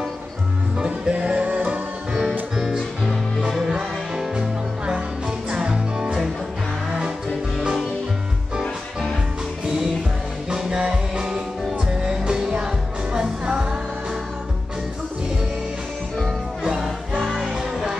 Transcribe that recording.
เหมือนเดิม ฉันอยากมีอะไร ของขวัญที่ใจ ใจต้องการจะมี ปีใหม่ปีไหน เธอก็ยังมาถามทุกที อยากได้อะไร